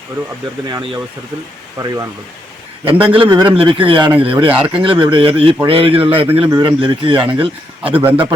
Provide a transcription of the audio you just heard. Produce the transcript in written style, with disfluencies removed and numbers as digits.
ഒരു അഭ്യർത്ഥനയാണ് ഈ അവസരത്തിൽ പറയുവാനുള്ളത്. എന്തെങ്കിലും വിവരം ലഭിക്കുകയാണെങ്കിൽ, എവിടെ ആർക്കെങ്കിലും എവിടെ ഈ പുഴയരികിലുള്ള ഏതെങ്കിലും വിവരം ലഭിക്കുകയാണെങ്കിൽ അത് ബന്ധപ്പെട്ട.